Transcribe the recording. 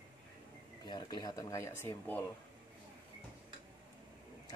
Biar kelihatan kayak sempol.